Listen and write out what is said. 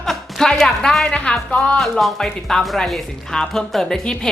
ใครอยากได้นะครับ ก็ลองไปติดตามรายละเอียดสินค้าเพิ่มเติมได้ที่เพ